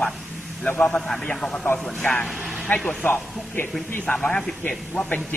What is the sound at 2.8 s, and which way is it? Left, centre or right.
Speech, centre.